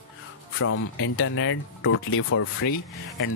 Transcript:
from internet totally for free, and